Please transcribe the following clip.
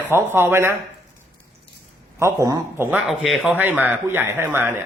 คล้องคอไว้นะ เพราะผมก็โอเคเขาให้มาผู้ใหญ่ให้มาเนี่ย